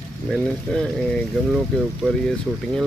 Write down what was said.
मैंने गमलों के ऊपर ये सोटियाँ।